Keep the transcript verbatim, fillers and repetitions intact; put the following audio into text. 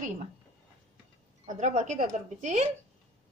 كريمة. اضربها كده ضربتين.